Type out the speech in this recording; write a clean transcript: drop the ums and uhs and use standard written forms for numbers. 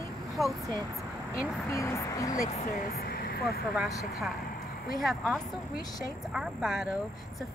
Potent infused elixirs for Farashah Ka. We have also reshaped our bottle to